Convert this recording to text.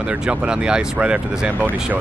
And they're jumping on the ice right after the Zamboni show.